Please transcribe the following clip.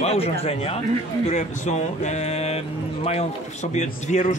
Dwa urządzenia, które mają w sobie dwie różne.